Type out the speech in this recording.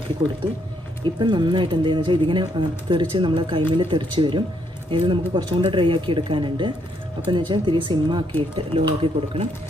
കൊടുത്തു. ഇപ്പം നന്നായിട്ട് എന്ത് ചെയ്യുന്നത് വെച്ചാൽ ഇതിങ്ങനെ തെറിച്ച് നമ്മൾ കൈമേൽ തെറിച്ച് വരും. ഇത് നമുക്ക് കുറച്ചും കൂടെ ഡ്രൈ ആക്കി എടുക്കാനുണ്ട്. അപ്പം എന്ന് വെച്ചാൽ ഇത്തിരി സിമ്മാക്കിയിട്ട് ലോ ആക്കി കൊടുക്കണം.